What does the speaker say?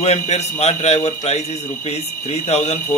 2 ampere smart driver price is rupees 3400.